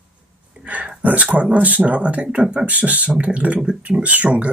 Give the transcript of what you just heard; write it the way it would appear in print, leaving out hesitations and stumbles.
That's quite nice now. I think perhaps just something a little bit stronger.